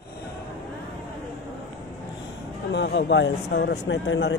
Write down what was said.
Mga kaubayan, sa oras na ito ay narito.